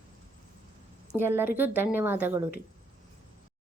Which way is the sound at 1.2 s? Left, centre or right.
Centre.